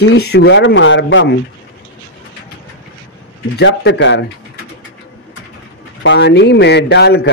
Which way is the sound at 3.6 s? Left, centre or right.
Left.